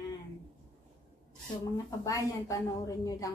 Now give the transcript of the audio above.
So mga kabayan, panoorin nyo lang.